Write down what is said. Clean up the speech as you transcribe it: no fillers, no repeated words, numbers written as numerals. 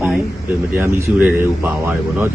ဒီမတရားမီးရှို့တဲ့တွေကိုပါသွားတယ်ပေါ့နော်။